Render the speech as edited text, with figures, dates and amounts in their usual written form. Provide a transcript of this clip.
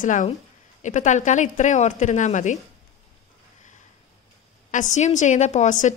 മനസ്സിലാവും. ഇപ്പോൾ തൽക്കാലം ഇത്രയും ഓർത്തിരുന്നാൽ മതി. അസ്യൂം ചെയ്യുന്ന.